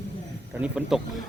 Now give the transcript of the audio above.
ตอนนี้ฝนตก